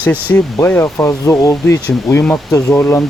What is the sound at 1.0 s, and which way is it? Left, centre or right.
Speech, left.